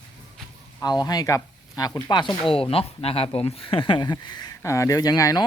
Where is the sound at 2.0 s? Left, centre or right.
Left.